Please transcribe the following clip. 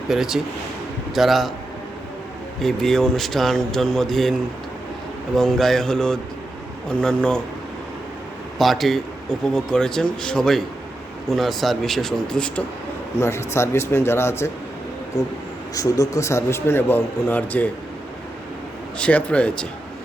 পেরেছি। যারা এই বিয়ে অনুষ্ঠান, জন্মদিন এবং গায়ে হলুদ, অন্যান্য পার্টি উপভোগ করেছেন, সবাই ওনার সার্ভিসে সন্তুষ্ট। ওনার সার্ভিসম্যান যারা আছে খুব সুদক্ষ সার্ভিসম্যান এবং ওনার যে শেফ রয়েছে।